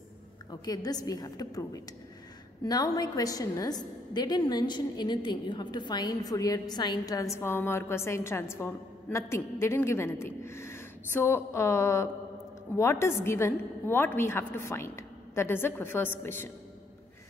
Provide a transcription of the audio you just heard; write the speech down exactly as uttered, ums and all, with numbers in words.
Okay, this we have to prove it. Now my question is, they didn't mention anything. You have to find Fourier sine transform or cosine transform, nothing. They didn't give anything. So uh, what is given, what we have to find? That is the first question.